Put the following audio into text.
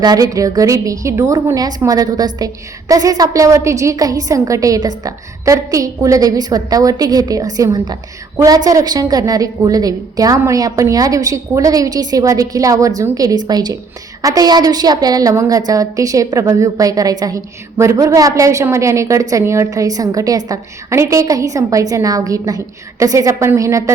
दारिद्र्य, गरिबी ही दूर होण्यास मदत होत असते. तसेच आपल्यावरती जी काही संकटे येत असतात तर ती कुलदेवी स्वतःवरती घेते असे म्हणतात. कुळाचं रक्षण करणारी कुलदेवी, त्यामुळे आपण या दिवशी कुलदेवीची सेवा देखील आवर्जून केलीच पाहिजे. आता या दिवशी आपल्याला लवंगाचा अतिशय प्रभावी उपाय करायचा आहे. भरपूर वेळा आपल्या आयुष्यामध्ये अनेक अडचणी, अडथळे, संकटे असतात आणि ते काही संपायचं नाव घेत नाही. तसेच आपण मेहनत तर